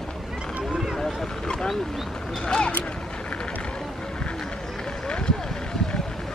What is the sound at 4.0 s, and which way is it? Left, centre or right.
Wild animals, left.